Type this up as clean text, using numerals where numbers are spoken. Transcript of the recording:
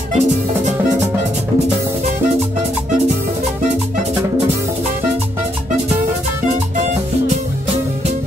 (no speech)